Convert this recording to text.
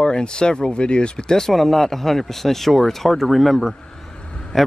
In several videos, but this one I'm not 100% sure. It's hard to remember.